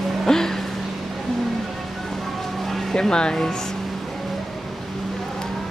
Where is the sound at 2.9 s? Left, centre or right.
Left.